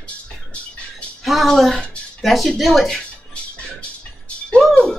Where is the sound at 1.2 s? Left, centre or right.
Centre.